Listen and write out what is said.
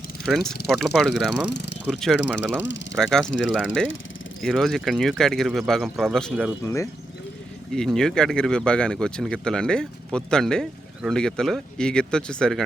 Friends, Potlapadu గ్రామం, కురిచేడు మండలం, ప్రకాశం జిల్లా అండి. ఈరోజు ఇక్కడ న్యూ కేటగిరీ విభాగం ప్రదర్శన జరుగుతుంది. ఈ న్యూ కేటగిరీ విభాగానికి వచ్చిన గిత్తలు అండి, పొత్తు అండి, రెండు గిత్తలు. ఈ గిత్త వచ్చేసరికి.